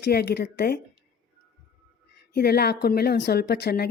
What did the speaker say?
ಟೇಸ್ಟಿಯಾಗಿರುತ್ತೆ. ಇದೆಲ್ಲ ಹಾಕ್ಕೊಂಡ್ಮೇಲೆ ಒಂದು ಸ್ವಲ್ಪ ಚೆನ್ನಾಗಿ.